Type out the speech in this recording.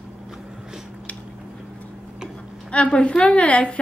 And for sure I'm gonna.